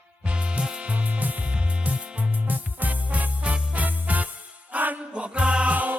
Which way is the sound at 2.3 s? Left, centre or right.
Right.